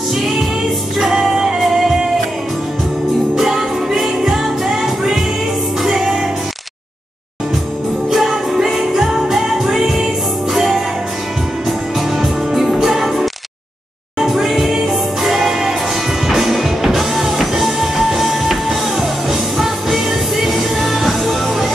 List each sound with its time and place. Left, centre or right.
0.9 s music: centre
3.3 s music: centre
8.1 s music: centre
12.2 s music: centre